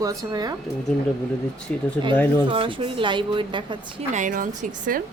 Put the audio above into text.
আচ্ছা ভাইয়া, ওজনটা বলে দিচ্ছি, এটা হচ্ছে 916। সরাসরি লাইভ ওয়েট দেখাচ্ছি 916 এর।